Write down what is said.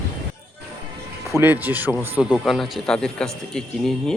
ফুলের যে সমস্ত দোকান আছে তাদের কাছ থেকে কিনে নিয়ে।